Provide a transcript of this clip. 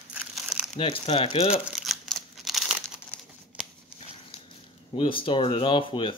Next pack up, we'll start it off with